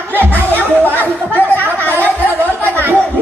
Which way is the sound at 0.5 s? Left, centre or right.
Right.